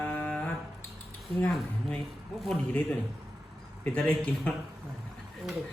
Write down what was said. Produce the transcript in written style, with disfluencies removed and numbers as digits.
ดคืองามแท้หน่วยโอ้พอดีเลยตัวนี้ เป็นจะได้กินวะ โอ้ได้